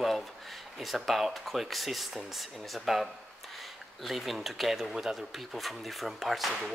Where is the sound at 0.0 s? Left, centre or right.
Centre.